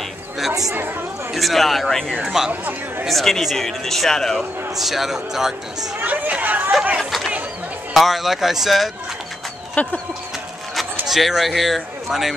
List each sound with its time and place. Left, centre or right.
0.5 s speech: right
1.3 s speech: centre
2.2 s speech: centre
3.1 s speech: centre
4.4 s speech: centre
6.0 s speech: right
7.1 s chatter: centre
7.9 s speech: centre
9.8 s speech: left
11.1 s speech: centre